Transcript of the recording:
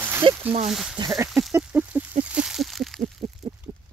Stick monster.